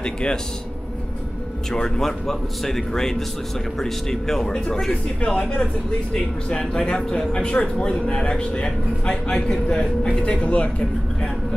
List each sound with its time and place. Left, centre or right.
0.0 s a man's voice: centre
1.7 s speech: centre
5.2 s a man's voice: left
6.7 s a man's voice: centre